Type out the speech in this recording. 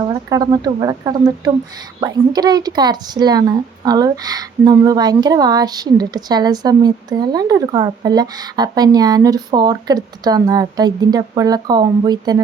അവിടെ കിടന്നിട്ടും ഇവിടെ കിടന്നിട്ടും ഭയങ്കരമായിട്ട് കരച്ചിലാണ് ആൾ. നമ്മൾ ഭയങ്കര വാശിയുണ്ട് കേട്ടോ ചില സമയത്ത്, അല്ലാണ്ടൊരു കുഴപ്പമില്ല. അപ്പം ഞാനൊരു ഫോർക്ക് എടുത്തിട്ട് വന്നതാണ് കേട്ടോ. ഇതിന്റെ ഒപ്പമുള്ള കോംബോയിൽ തന്നെ.